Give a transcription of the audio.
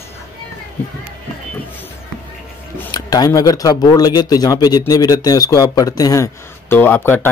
Time अगर थोड़ा bore लगे तो जहाँ पे जितने भी रहते हैं उसको आप पढ़ते हैं तो आपका।